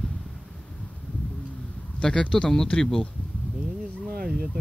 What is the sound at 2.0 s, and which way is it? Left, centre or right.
Speech, left.